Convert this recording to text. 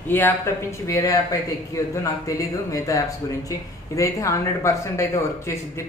ఈ యాప్ తప్పించి వేరే యాప్ అయితే ఎక్కియొద్దు, నాకు తెలీదు మిగతా యాప్స్ గురించి. ఇదైతే 100% అయితే వర్క్ చేసిద్ది.